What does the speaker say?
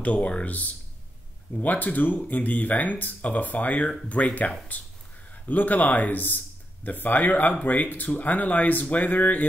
Outdoors. What to do in the event of a fire breakout. Localize the fire outbreak to analyze whether it